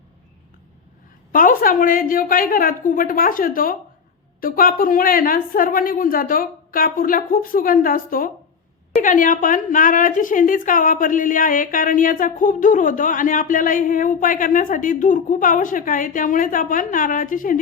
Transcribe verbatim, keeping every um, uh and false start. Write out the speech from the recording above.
पावसामुळे जो काही घरात कुबट वास येतो तो कापूरमुळे ना सर्व निघून जातो. कापूरला खूप सुगंध असतो. ठिकाणी आपण नारळाची शेंडीच का वापरलेली आहे, कारण याचा खूप धूर होतो आणि आपल्याला हे उपाय करण्यासाठी धूर खूप आवश्यक आहे, त्यामुळेच आपण नारळाची शेंडी.